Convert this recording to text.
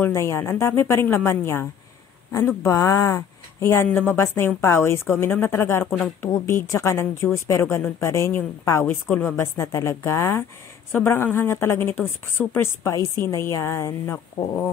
Na yan. Ang dami pa rin laman niya. Ano ba? Ayan, lumabas na yung pawis ko. Minom na talaga ako ng tubig tsaka ng juice, pero ganun pa rin yung pawis ko. Lumabas na talaga. Sobrang anghang na talaga nitong super spicy na yan. Nako.